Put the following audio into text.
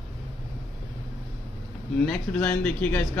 Next design देखिएगा इसका।